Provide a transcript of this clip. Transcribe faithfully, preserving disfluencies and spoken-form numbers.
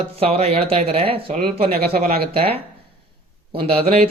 ಹತ್ತು ಸಾವಿರ ಹೇಳ್ತಾ ಇದ್ದಾರೆ, ಸ್ವಲ್ಪ ನೆಗೋಷಿಯಬಲ್ ಆಗುತ್ತೆ. ಒಂದು ಹದಿನೈದು.